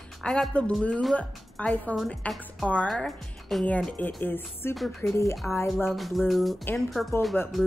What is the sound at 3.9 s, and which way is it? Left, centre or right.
Speech, left.